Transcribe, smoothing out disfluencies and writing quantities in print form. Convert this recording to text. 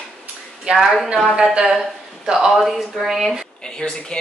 Y'all already know I got the Aldi's brand. And here's a can.